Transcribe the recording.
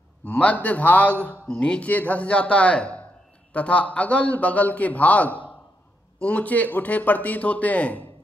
मध्य भाग नीचे धंस जाता है तथा अगल बगल के भाग ऊंचे उठे प्रतीत होते हैं।